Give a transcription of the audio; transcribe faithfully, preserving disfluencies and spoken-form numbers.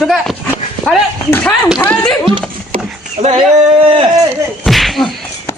અરે ઉઠાય ઉઠાય. અલે એ.